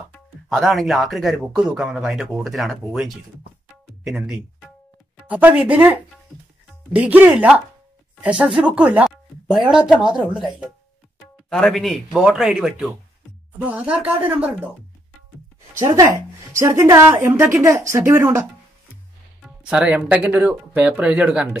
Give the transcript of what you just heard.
അതാണെങ്കിൽ ആക്രിക്കാർ ബുക്ക് തൂക്കാൻ വന്നപ്പോൾ അതിന്റെ കൂട്ടത്തിലാണ് പോവുകയും ചെയ്തു. പിന്നെന്ത് ചെയ്യും? അപ്പൊ വിപിന് ഡിഗ്രി ഇല്ല, SLC ബുക്കും ഇല്ല, ബയോഡാറ്റ മാത്രമേ ഉള്ളൂ കയ്യിൽ. സാറേ പിന്നെ വോട്ടർ ID പറ്റുമോ? അപ്പൊ ആധാർ കാർഡ് നമ്പർ ഉണ്ടോ? ശരത്തിന്റെ ആ MTechന്റെ സർട്ടിഫിക്കറ്റ് ഉണ്ടോ? സാറേ MTechന്റെ ഒരു പേപ്പർ എഴുതിയെടുക്കാനുണ്ട്.